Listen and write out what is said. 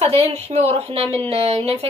قادرين نحميو روحنا من.